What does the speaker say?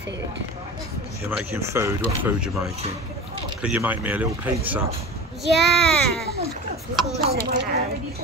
Food. You're making food? What food you making? Can you make me a little pizza? Yeah, of course I can.